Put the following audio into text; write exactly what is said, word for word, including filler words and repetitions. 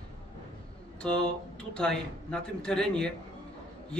To tutaj, na tym terenie.